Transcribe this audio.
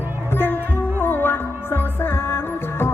กันทั่วสาวสาวๆช